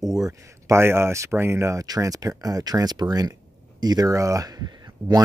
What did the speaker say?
Or by spraying transpirant, either one